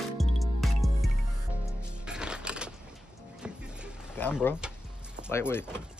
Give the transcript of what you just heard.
Damn, bro. Lightweight.